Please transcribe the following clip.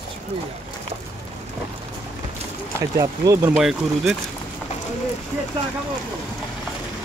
Qaytyapti bu, buni boya ko'ruvdik.